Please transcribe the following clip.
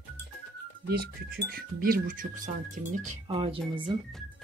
Bir küçük 1,5 santimlik ağacımızın.